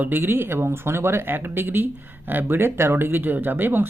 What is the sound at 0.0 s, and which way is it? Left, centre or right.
Speech, right.